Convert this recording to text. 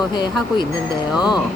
하고 있는데요.